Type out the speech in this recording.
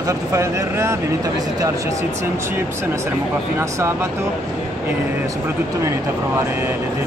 Tartufaio del Re, venite a visitarci a Seeds and Chips, noi saremo qua fino a sabato e soprattutto venite a provare le